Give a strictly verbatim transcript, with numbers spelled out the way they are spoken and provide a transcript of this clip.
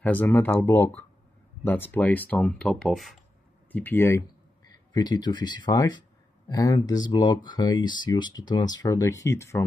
Has a metal block that's placed on top of T P A thirty-two fifty-five, and this block uh, is used to transfer the heat from